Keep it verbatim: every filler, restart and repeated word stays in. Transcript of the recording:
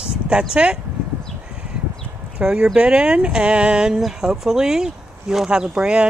That's it. Throw your bid in and hopefully you'll have a brand.